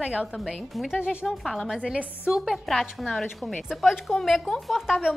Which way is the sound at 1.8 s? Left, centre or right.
Right.